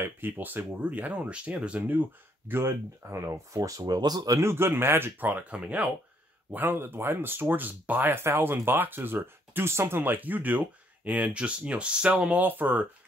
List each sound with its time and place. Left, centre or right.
0.0 s speech: right
4.3 s speech: right; by 5.9 s centre
6.5 s speech: right